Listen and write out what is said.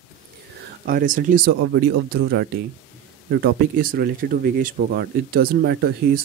I recently saw a video of Dhruv Rathee. The topic is related to Vinesh Phogat. It doesn't matter he is